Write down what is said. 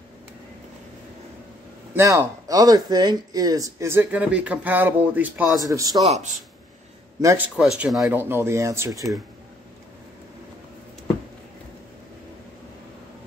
Now, other thing is, is it going to be compatible with these positive stops? Next question I don't know the answer to.